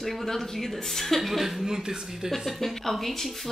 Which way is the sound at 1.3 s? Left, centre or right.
Centre.